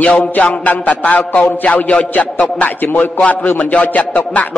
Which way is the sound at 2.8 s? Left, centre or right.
Left.